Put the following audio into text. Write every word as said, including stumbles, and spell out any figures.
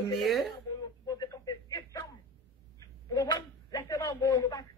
Mieux. Ou konprann? Lè se manbo, yo pa.